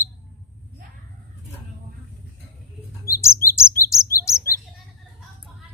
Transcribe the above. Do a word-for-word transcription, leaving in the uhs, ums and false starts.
(no speech)